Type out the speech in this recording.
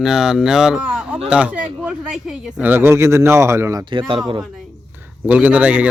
নেওয়ার হ্যাঁ, অবশেষে গোল রাইখেই গেছে। গোল কিন্তু নেওয়া হলো না, ঠিক আছে, তারপরও গোল কিন্তু রেখে।